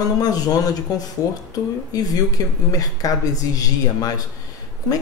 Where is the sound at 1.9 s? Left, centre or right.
Left.